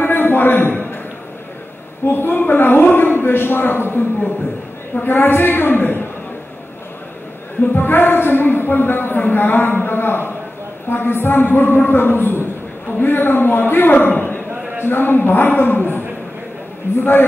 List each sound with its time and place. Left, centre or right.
0.0 s a sound: left
2.0 s a woman's voice: left
7.7 s a woman's voice: left
14.9 s a woman's voice: left
17.0 s a woman's voice: left